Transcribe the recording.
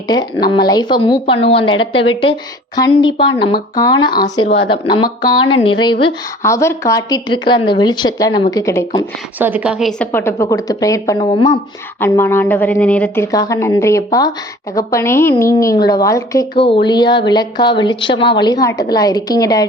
நம்ம லைஃப்பை மூவ் பண்ணுவோம் அந்த இடத்த விட்டு. கண்டிப்பாக நமக்கான ஆசீர்வாதம், நமக்கான நிறைவு அவர் காட்டிட்டு இருக்கிற அந்த வெளிச்சத்தில் நமக்கு கிடைக்கும். ஸோ அதுக்காக ஏசப்பாட்ட கொடுத்து ப்ரேயர் பண்ணுவோமா? அன்பான ஆண்டவர், இந்த நேரத்திற்காக நன்றியப்பா. தகப்பனே, நீங்கள் எங்களோட வாழ்க்கைக்கு ஒளியா, விளக்கா, வெளிச்சமா, வழிகாட்டுதலா இருக்கீங்க.